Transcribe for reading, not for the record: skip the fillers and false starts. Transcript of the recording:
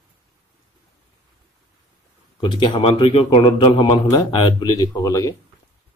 গতিকে সামান্তৰিকৰ কৰ্ণ দুডাল সমান হ'লে আয়ত বুলি দেখুৱাব লাগে।